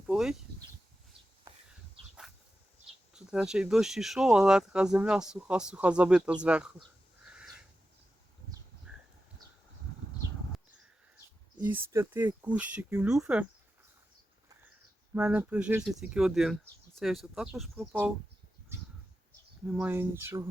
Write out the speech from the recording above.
Полить. Тут наче й дощ ішов, але така земля суха-суха, забита зверху. Із п'яти кущиків люфи в мене прижився тільки один. Оцей ось також пропав. Немає нічого.